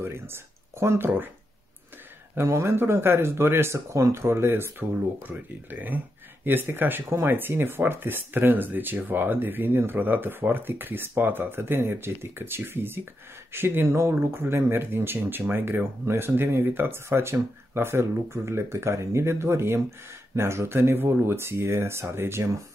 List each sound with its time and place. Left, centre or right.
0.0 s speech: right
2.3 s speech: right